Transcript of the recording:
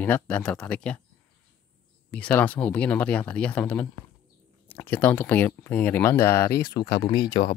Minat dan tertarik ya, bisa langsung hubungi nomor yang tadi ya teman-teman. Kita untuk pengiriman dari Sukabumi, Jawa.